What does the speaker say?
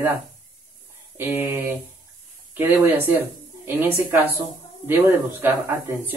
Edad. ¿Qué debo de hacer? En ese caso, debo de buscar atención.